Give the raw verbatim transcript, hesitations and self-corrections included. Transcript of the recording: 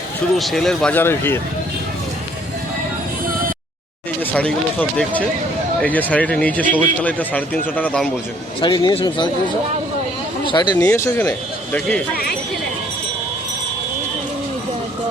শুধু সেলের বাজারে ভিড়। এই যে শাড়িগুলো সব দেখছে, এই যে শাড়িটা নিয়েছে সবুজ কালার, এটা সাড়ে তিনশো টাকা দাম বলছে। শাড়ি নিয়ে এসো, সাড়ে তিনশো শাড়িটা নিয়ে এসো এখানে দেখি।